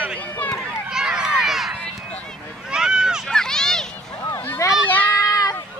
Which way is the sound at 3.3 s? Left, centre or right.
Centre.